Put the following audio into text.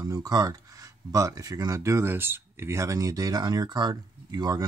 New card. But if you're going to do this, if you have any data on your card, you are going